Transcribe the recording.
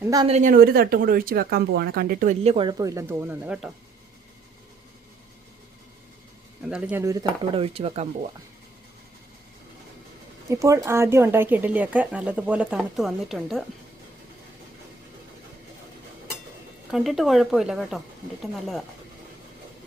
എന്താണെങ്കിലും ഞാൻ ഒരു തട്ടും കൂടെ ഒഴിച്ച് വെക്കാൻ പോവാണ്. കണ്ടിട്ട് വലിയ കുഴപ്പമില്ലെന്ന് തോന്നുന്നു കേട്ടോ. എന്തായാലും ഞാൻ ഒരു തട്ടുകൂടെ ഒഴിച്ച് വെക്കാൻ പോവാം. ഇപ്പോൾ ആദ്യം ഉണ്ടാക്കിയ ഇഡലിയൊക്കെ നല്ലതുപോലെ തണുത്ത് വന്നിട്ടുണ്ട്. കണ്ടിട്ട് കുഴപ്പമില്ല കേട്ടോ, കണ്ടിട്ട് നല്ലതാണ്.